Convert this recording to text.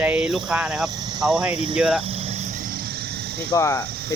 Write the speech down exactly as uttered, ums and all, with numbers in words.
ใจลูกค้านะครับ เขาให้ดินเยอะแล้ว นี่ก็เป็น